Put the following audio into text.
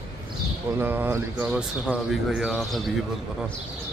व अला आलिका व सहाबिका या हबीब अल्लाह।